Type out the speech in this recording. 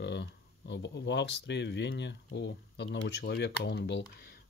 В Австрии, в Вене у одного человека он был.